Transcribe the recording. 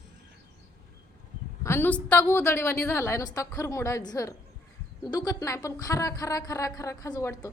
आणि नुसता गोदडीवाणी झालाय, नुसता खरमुडा झर. दुखत नाही पण खरा खरा खरा खरा खाजू वाटतो.